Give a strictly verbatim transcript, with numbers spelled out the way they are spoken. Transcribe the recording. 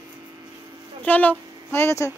চলো, হয়ে গেছে।